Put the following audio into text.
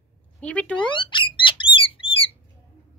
ये बिट्टू।